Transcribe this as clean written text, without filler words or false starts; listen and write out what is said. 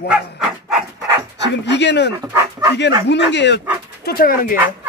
와, 지금 이게는 무는 게예요? 쫓아가는 게예요?